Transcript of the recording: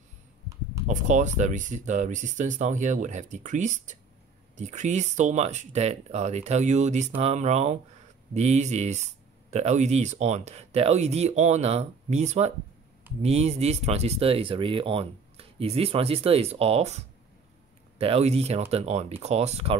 Of course, the resistance down here would have decreased so much that they tell you this time round, this is the LED is on. The LED on means what? Means this transistor is already on. If this transistor is off, the LED cannot turn on because current.